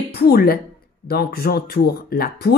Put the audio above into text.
Poule. Donc, j'entoure la poule.